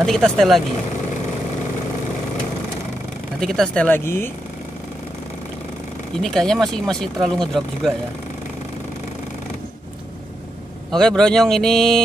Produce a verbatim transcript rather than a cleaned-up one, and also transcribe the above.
Nanti kita setel lagi. Nanti kita setel lagi. Ini kayaknya masih masih terlalu ngedrop juga ya. Oke Bronyong, ini.